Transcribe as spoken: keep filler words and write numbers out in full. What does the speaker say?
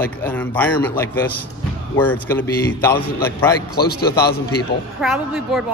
Like an environment like this where it's gonna be thousand, like probably close to a thousand people. Probably Boardwalk.